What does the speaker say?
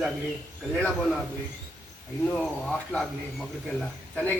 ಆಗಲಿ, ಕಲ್ಯಾಣ ಭವನ ಆಗಲಿ, ಇನ್ನೂ ಹಾಸ್ಟ್ಲಾಗಲಿ, ಮಕ್ಕಳಿಗೆಲ್ಲ ಚೆನ್ನಾಗಿ.